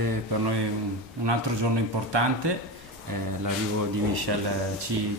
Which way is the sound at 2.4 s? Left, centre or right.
Right.